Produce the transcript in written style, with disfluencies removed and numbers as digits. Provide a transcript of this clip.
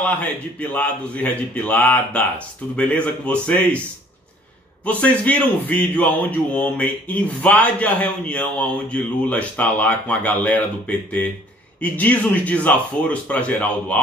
Redipilados e redipiladas, tudo beleza com vocês? Vocês viram um vídeo onde o homem invade a reunião onde Lula está lá com a galera do PT e diz uns desaforos para Geraldo